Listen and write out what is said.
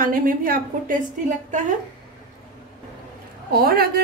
खाने में भी आपको टेस्टी लगता है। और अगर